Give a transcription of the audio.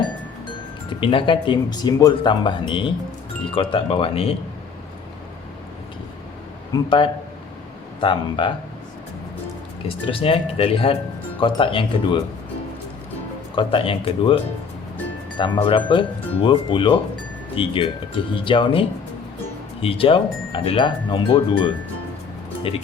Kita pindahkan simbol tambah ni di kotak bawah ni. Okey. 4 tambah. Okey, seterusnya kita lihat kotak yang kedua. Kotak yang kedua tambah berapa? 23. Okey, hijau ni, hijau adalah nombor 2. Jadi